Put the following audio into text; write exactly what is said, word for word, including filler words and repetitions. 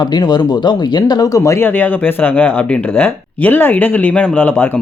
அப்படின்னு வரும்போது அவங்க எந்த அளவுக்கு மரியாதையாக பேசுறாங்க அப்படின்றத எல்லா இடங்கள்லையுமே நம்மளால பார்க்க.